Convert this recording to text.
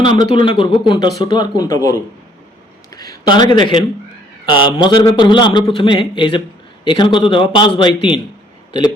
আমরা তুলনা করব কোনটা ছোট আর কোনটা বড়। তার আগে দেখেন, মজার ব্যাপার হলো আমরা প্রথমে এই যে এখানে কত দেওয়া 5/3, তাহলে।